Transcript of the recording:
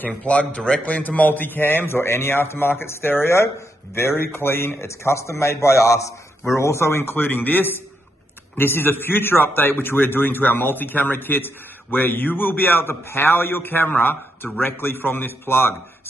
Can plug directly into multicams or any aftermarket stereo. Very clean. It's custom made by us. We're also including this. This is a future update which we're doing to our multicamera kits, where you will be able to power your camera directly from this plug.